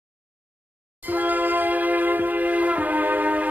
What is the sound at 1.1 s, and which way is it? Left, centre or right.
Music, right.